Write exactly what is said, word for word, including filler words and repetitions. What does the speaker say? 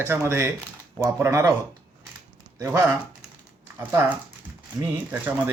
त्याच्यामध्ये वापरणार आहोत. तेव्हा आता मी त्याच्यामध्ये.